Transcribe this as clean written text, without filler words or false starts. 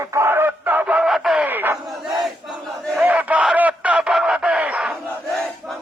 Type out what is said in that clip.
ভারত না বাংলাদেশ, এই ভারত না বাংলাদেশ।